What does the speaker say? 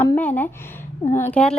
അമ്മേനെ കേരള.